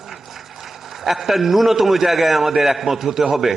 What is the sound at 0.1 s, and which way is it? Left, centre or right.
A man's voice, centre.